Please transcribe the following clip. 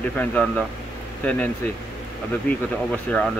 Depends on the tendency of the vehicle to oversteer on the